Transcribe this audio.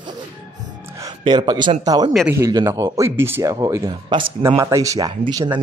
Pero pag isang tao, ay may relihiyon ako, uy, busy ako, uy, pas namatay siya, hindi siya.